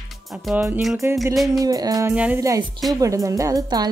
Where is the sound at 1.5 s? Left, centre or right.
Centre.